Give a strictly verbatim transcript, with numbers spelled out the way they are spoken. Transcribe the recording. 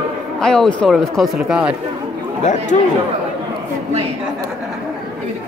I always thought it was closer to God. That too.